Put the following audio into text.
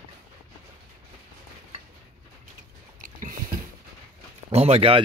Oh my God,